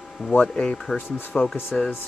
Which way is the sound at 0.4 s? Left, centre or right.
Left.